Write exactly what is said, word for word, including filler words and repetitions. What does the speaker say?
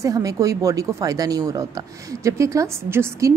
हमें कोई बॉडी को फ़ायदा नहीं हो रहा होता। जबकि क्लास जो स्किन।